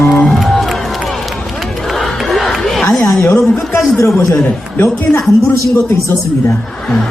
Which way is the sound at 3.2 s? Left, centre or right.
Left.